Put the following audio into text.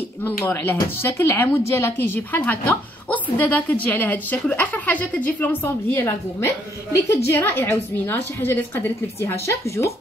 من اللور على هذا الشكل، العمود ديالها كيجي بحال هكا، والسداده كتجي على هذا الشكل. واخر حاجة كتجي في l'ensemble هي la gourmette اللي كتجي رائعة وزوينه، شي حاجة اللي تقدري تلبسيها chaque jour.